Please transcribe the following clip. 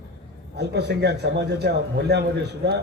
अल्पसंख्याक समाजाच्या मोहल्ल्यामध्ये सुद्धा.